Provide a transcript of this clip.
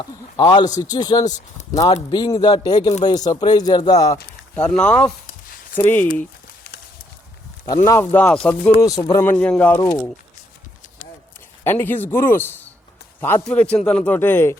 All situations, not being the taken by surprise at the turn of the Sadguru Subrahmanyam garu and his gurus. తాత్విక చింతనతోటే.